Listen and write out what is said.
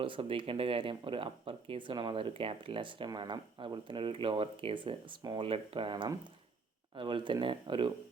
ശ്രദ്ധിക്കേണ്ട കാര്യം, ഒരു അപ്പർ കേസ് വേണം, അതൊരു ക്യാപിറ്റൽ അക്ഷരം വേണം. അതുപോലെ തന്നെ ഒരു lower case small letter വേണം. അതുപോലെ തന്നെ ഒരു